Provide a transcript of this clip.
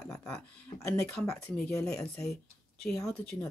Like that. And they come back to me a year later and say, gee, how did you know?